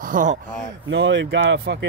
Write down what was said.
No, they've got a fucking.